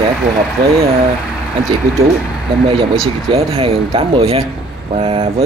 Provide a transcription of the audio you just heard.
Sẽ phù hợp với anh chị cô chú đam mê dòng ECS 2080 ha. Và với.